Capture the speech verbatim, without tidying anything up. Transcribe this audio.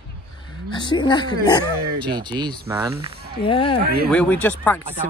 Absolutely knackered now. G G's, man. Yeah. We, we, we just practicing.